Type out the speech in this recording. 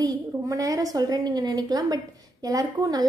ரொம்ப நேரம் சொல்கிறேன்னு நீங்கள் நினைக்கலாம், பட் எல்லாருக்கும் நல்லா.